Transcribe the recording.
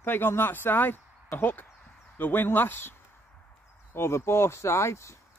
Peg on that side, a hook the windlass over both sides.